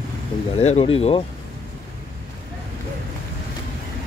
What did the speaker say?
ಇದು ಹಳೆಯ ರೋಡ್ ಇದು.